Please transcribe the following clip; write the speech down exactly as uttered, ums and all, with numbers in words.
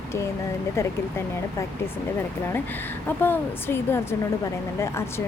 ചെയ്യുന്നതിന്റെ തിരക്കിൽ തന്നെയാണ്, പ്രാക്ടീസിന്റെ തിരക്കിലാണ്. അപ്പോൾ ശ്രീതു അർജുനോട് പറയുന്നുണ്ട്, അർജുൻ.